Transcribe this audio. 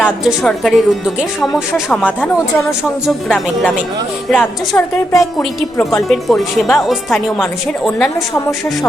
রাজ্য সরকারের উদ্যোগে সমস্যা সমাধান ও জনসংযোগ গ্রামে গ্রামে। রাজ্য সরকারের প্রায় 20টি প্রকল্পের পরিষেবা ও স্থানীয় মানুষের অন্যান্য সমস্যার।